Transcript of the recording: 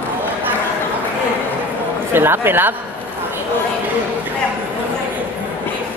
เปลี่ยนรับเปลี่ยนรับ